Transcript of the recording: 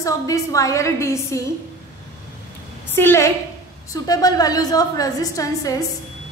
Of this wire DC. Select suitable values of resistances.